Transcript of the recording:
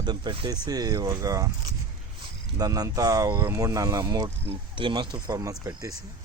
పెట్టేసి ఒక దాన్నంతా ఒక 3 4 3 3 months to 4 months పెట్టేసి.